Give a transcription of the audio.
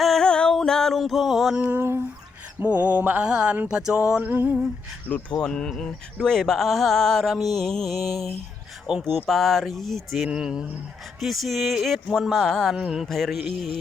วนาลุงพล หมู่มารผจญ หลุดพ้น ด้วยบารมี องค์ปู่ปาริจิน พิชิตมวลมารไพรี